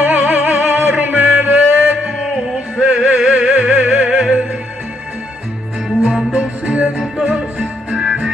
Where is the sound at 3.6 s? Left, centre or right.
Right.